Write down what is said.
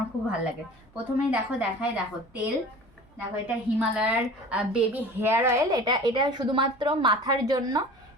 খুব ভালো লাগে। প্রথমেই দেখো, দেখাই, দেখো তেল, দেখো এটা হিমালয়ার baby hair oil. এটা শুধুমাত্র মাথার জন্য।